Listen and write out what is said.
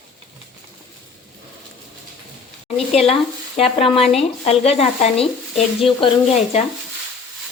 आणि त्याला याप्रमाणे अलगद हाताने एकजीव करून घ्यायचा.